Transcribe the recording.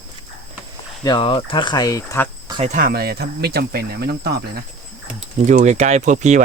เดี๋ยวถ้าใครทักใครถามอะไรอะถ้าไม่จำเป็นเนี่ยไม่ต้องตอบเลยนะ อยู่ใกล้ๆพวกพี่